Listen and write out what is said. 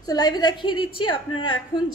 So লাইভে দেখিয়ে দিচ্ছি, আপনারা এখন।